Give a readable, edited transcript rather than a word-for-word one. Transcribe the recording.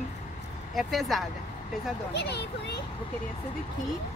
É pesada, pesadona. Vou querer essa daqui.